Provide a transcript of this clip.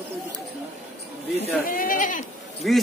20।